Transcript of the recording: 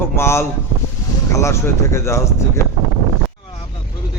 মাল খালাস হয়ে থাকে জাহাজ থেকে।